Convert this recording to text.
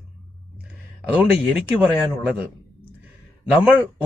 അതുകൊണ്ട് എനിക്ക് പറയാനുള്ളത്, നമ്മൾ